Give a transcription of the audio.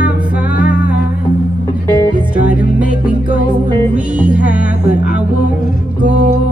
I'm fine. He's trying to make me go to rehab, but I won't go.